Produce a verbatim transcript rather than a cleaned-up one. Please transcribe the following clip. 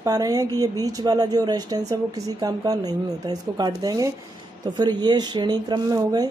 पा रहे हैं कि ये बीच वाला जो रेजिस्टेंस है वो किसी काम का नहीं होता, इसको काट देंगे तो फिर ये श्रेणी क्रम में हो गए।